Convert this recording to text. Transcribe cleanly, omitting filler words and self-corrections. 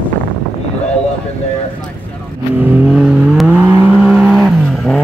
Heat it all up in there.